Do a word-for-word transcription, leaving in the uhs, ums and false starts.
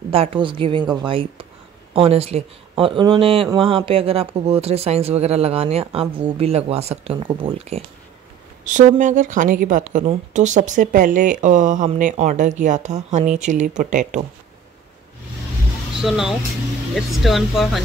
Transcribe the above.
That was giving a vibe honestly. और उन्होंने वहाँ पे अगर आपको बर्थडे साइंस वगैरह लगाने हैं, आप वो भी लगवा सकते हो उनको बोल के। सो, मैं अगर खाने की बात करूँ तो सबसे पहले आ, हमने ऑर्डर किया था honey chilli potato. So now it's turn for honey.